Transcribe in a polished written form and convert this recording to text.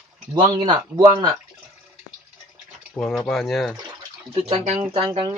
Buang nak, buang nak. Buang apanya? Itu cangkang-cangkangnya.